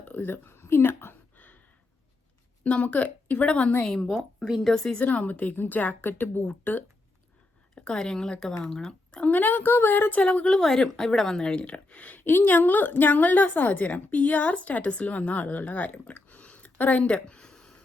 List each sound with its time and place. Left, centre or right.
0.0 s a woman's voice: left
2.6 s a woman's voice: left
3.8 s speech: centre
4.4 s speech: centre
4.7 s speech: centre
4.9 s a woman's voice: left
7.8 s speech: centre
9.3 s a woman's voice: left
10.2 s a woman's voice: left
10.5 s speech: centre
11.6 s a woman's voice: left
17.0 s a sound: left